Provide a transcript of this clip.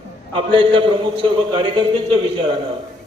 आपल्या इथल्या प्रमुख सर्व कार्यकर्त्यांच्या विचारानं.